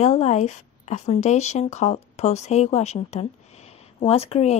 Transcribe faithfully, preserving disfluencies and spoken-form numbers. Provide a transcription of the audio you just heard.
Life, a foundation called Posey Washington was created.